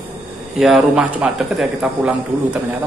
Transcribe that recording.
Ya rumah cuma deket ya, kita pulang dulu. Ternyata.